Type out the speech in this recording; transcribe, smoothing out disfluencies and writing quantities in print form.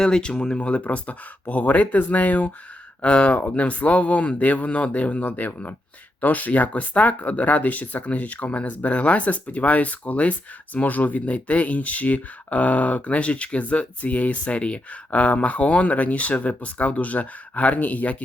Чому не могли просто поговорити з нею. Одним словом, дивно, дивно, дивно. Тож, якось так. Радий, що ця книжечка у мене збереглася. Сподіваюсь, колись зможу віднайти інші книжечки з цієї серії. Махаон раніше випускав дуже гарні і якісні.